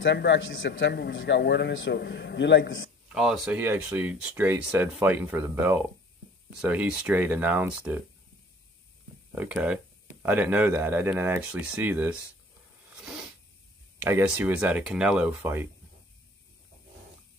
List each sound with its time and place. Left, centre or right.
0.0 s a man's voice: left
3.1 s speech: centre
9.3 s speech: centre
12.9 s a sound: centre
14.0 s speech: centre